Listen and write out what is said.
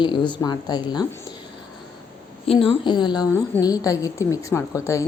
Use ಮಾಡ್ತಾ ಇಲ್ಲ. ಇನ್ನು ಇದೆಲ್ಲವನ್ನು ನೀಟಾಗಿ ರೀತಿ ಮಿಕ್ಸ್ ಮಾಡ್ಕೊಳ್ತಾ.